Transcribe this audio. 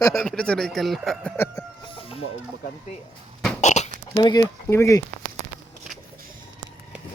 Dire sa ikal. Ugma og bakante. Gimigi, gimigi.